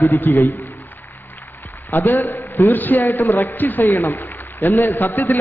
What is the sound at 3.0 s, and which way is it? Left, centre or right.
Speech, left.